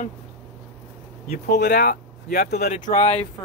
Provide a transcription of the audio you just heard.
You pull it out, you have to let it dry for